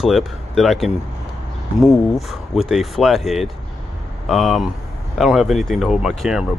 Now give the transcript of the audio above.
Clip that I can move with a flathead. I don't have anything to hold my camera,